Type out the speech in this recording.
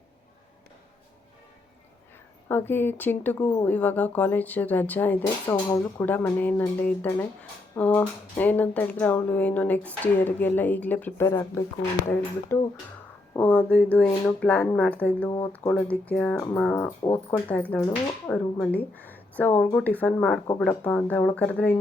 ಹಾಗೆ ಚಿಂಟುಗೂ ಇವಾಗ ಕಾಲೇಜ್ ರಜಾ ಇದೆ. ಸೊ ಅವಳು ಕೂಡ ಮನೆಯಲ್ಲೇ ಇದ್ದಾಳೆ. ಏನಂತ ಹೇಳಿದ್ರೆ, ಅವಳು ಏನು ನೆಕ್ಸ್ಟ್ ಇಯರ್ಗೆಲ್ಲ ಈಗಲೇ ಪ್ರಿಪೇರ್ ಆಗಬೇಕು ಅಂತ ಹೇಳ್ಬಿಟ್ಟು ಅದು ಇದು ಏನೋ ಪ್ಲ್ಯಾನ್ ಮಾಡ್ತಾಯಿದ್ಲು ಓದ್ಕೊಳ್ಳೋದಕ್ಕೆ. ಓದ್ಕೊಳ್ತಾ ಇದ್ಲು ಅವಳು ರೂಮಲ್ಲಿ. ಸೊ ಅವಳಿಗೂ ಟಿಫನ್ ಮಾಡ್ಕೊಬಿಡಪ್ಪ ಅಂತ ಅವಳು ಕರೆದ್ರೆ.